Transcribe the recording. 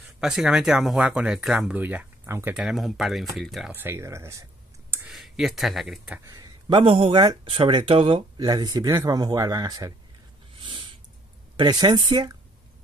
Básicamente vamos a jugar con el clan Brujah, aunque tenemos un par de infiltrados seguidores de ese. Y esta es la crista. Vamos a jugar, sobre todo, las disciplinas que vamos a jugar van a ser presencia.